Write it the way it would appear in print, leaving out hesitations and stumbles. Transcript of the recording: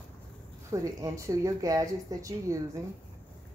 Put it into your gadgets that you're using.